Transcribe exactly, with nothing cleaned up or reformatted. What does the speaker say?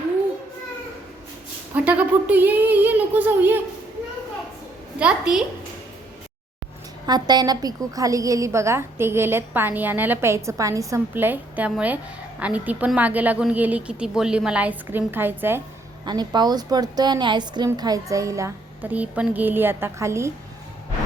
फटाका फुटतो. ये ये ये, नको जाऊ, ये जाती. आता आहे ना पिकू खाली गेली बघा. ते गेलेत पाणी आणायला, प्यायचं पाणी संपलंय त्यामुळे. आणि ती पण मागे लागून गेली की ती बोलली मला आईस्क्रीम खायचं आहे आणि पाऊस पडतोय आणि आईस्क्रीम खायचं आहे हिला. तर ही पण गेली आता खाली.